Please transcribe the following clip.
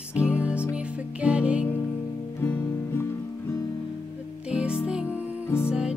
Excuse me for forgetting, but these things I